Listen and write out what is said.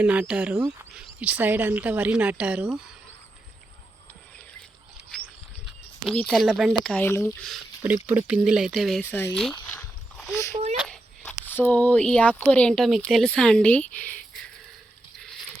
నాటారు. ఇటు సైడ్ అంతా వరి నాటారు. ఇవి తెల్ల బెండకాయలు ఇప్పుడు పిందెలు అయితే వేసాయి. సో ఈ ఆకుకూర ఏంటో మీకు తెలుసా అండి?